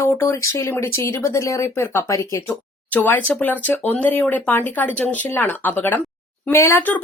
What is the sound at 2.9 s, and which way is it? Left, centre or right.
Speech, left.